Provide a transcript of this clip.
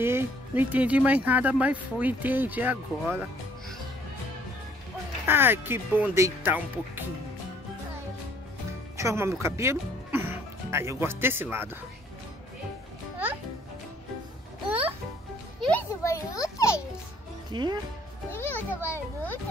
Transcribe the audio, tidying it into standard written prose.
Não entendi mais nada, mas fui entender agora. Ai, que bom deitar um pouquinho. Deixa eu arrumar meu cabelo. Aí eu gosto desse lado. Hã? Que?